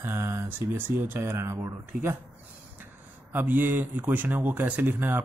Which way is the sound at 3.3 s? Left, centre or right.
Right.